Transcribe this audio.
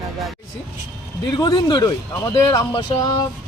দীর্ঘদিন ধরেই আমাদের আমবাসা।